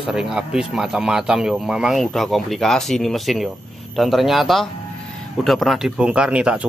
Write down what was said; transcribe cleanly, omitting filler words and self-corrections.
Sering habis macam-macam yo. Memang udah komplikasi nih mesin yo. Dan ternyata udah pernah dibongkar nih, tak.